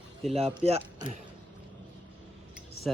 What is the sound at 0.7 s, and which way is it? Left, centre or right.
Speech, centre.